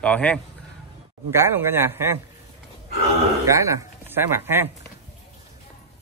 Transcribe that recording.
Rồi hen. Con cái luôn cả nhà hen. Cái nè, sáng mặt hen.